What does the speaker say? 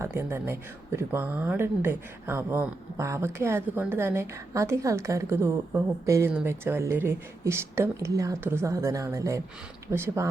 ആദ്യം തന്നെ ഒരുപാടുണ്ട്. അപ്പം പാവയ്ക്ക ആയതുകൊണ്ട് തന്നെ അധികം ആൾക്കാർക്ക് ഇത് ഉപ്പേരിയൊന്നും വെച്ച വലിയൊരു ഇഷ്ടം ഇല്ലാത്തൊരു സാധനമാണല്ലേ. പക്ഷെ.